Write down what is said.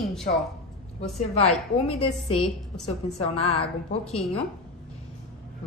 Gente, ó, você vai umedecer o seu pincel na água um pouquinho.